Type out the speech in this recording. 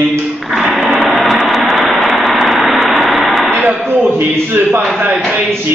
一个固体是放在锥形。